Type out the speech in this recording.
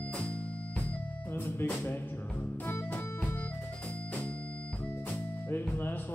And a big fat germ. They didn't last.